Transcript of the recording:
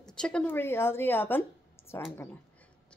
The chicken already out of the oven, so I'm going to